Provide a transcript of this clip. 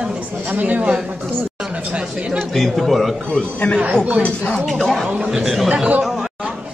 Ja, men nu har jag faktiskt. Det är inte bara kult. Nej, men och.